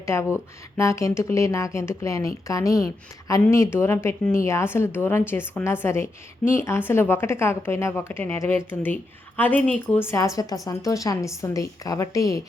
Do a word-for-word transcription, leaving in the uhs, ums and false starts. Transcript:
పెట్టావు, నాకెందుకులే నాకెందుకులే అని. కానీ అన్నీ దూరం పెట్టి నీ ఆశలు దూరం చేసుకున్నా సరే నీ ఆశలు ఒకటి కాకపోయినా ఒకటి నెరవేరుతుంది. అది నీకు శాశ్వత సంతోషాన్ని ఇస్తుంది. కాబట్టి.